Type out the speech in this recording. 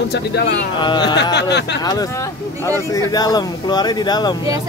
Loncat di dalam. Halus, halus, halus di dalam, keluarnya di dalam.